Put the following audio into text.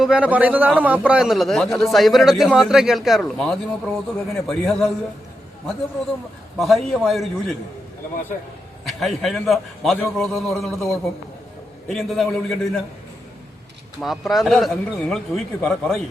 രൂപേണ പറയുന്നതാണ് മാപ്ര എന്നുള്ളത്. അത് സൈബർ ഇടത്തിൽ മാത്രമേ കേൾക്കാറുള്ളൂ. മാധ്യമപ്രവർത്തകർ എങ്ങനെ പരിഹാസമാകുക? മാധ്യമപ്രവർത്തകം മഹനീയമായൊരു ജോലിയല്ലേ? അതിനെന്താ മാധ്യമപ്രവർത്തകം എന്ന് പറയുന്നത് കുഴപ്പം? ഇനി എന്താ നമ്മൾ വിളിക്കേണ്ടത്? പിന്നെ മാപ്ര നിങ്ങൾ ചോദിക്കും, പറയും.